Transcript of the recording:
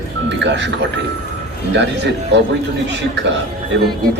বিকাশ ঘটে। নারীদের অবৈতনিক শিক্ষা এবং।